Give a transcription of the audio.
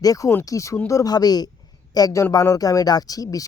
দেখুন কি সুন্দরভাবে একজন বানরকে আমি ডাকছি।